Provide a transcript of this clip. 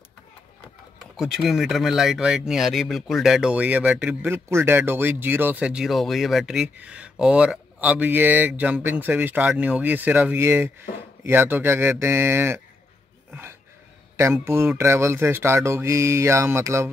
कुछ भी मीटर में लाइट वाइट नहीं आ रही, बिल्कुल डेड हो गई है बैटरी, बिल्कुल डेड हो गई, 0 से 0 हो गई है बैटरी। और अब ये जंपिंग से भी स्टार्ट नहीं होगी, सिर्फ ये या तो क्या कहते हैं टेम्पू ट्रैवल से स्टार्ट होगी या मतलब।